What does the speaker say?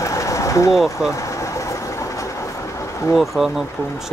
Плохо. Плохо оно, по-моему.